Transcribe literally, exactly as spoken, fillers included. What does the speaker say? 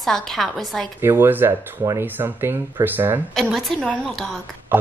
Cell count was like... It was at twenty something percent. And what's a normal dog?